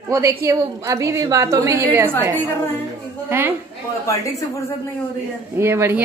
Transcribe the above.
वो देखिए, वो अभी भी बातों में ही व्यस्त है। हैं? पॉलिटिक्स से फुर्सत नहीं हो रही है। ये बढ़िया।